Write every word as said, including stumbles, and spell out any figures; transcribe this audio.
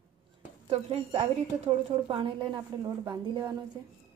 તો ફ્રેન્ડ્સ, આવી રીતે થોડું થોડું પાણી લઈને આપણે લોટ બાંધી લેવાનો છે.